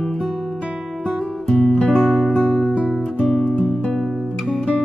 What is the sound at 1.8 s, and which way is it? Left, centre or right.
Music, centre.